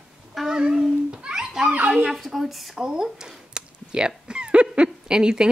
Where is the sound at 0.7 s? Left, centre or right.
Centre.